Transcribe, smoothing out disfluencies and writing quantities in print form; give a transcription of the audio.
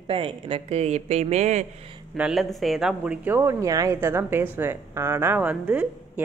எனக்கு எப்பயுமே நல்லது செய்ய தான் பிடிக்கும், நியாயத்தை தான் பேசுவேன். ஆனால் வந்து.